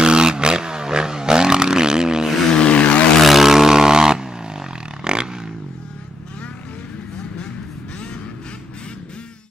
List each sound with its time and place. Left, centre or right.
0.0 s vehicle: right
2.5 s vehicle: left
3.2 s roar: centre